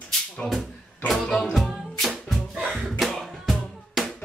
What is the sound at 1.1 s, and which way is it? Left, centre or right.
Music, centre.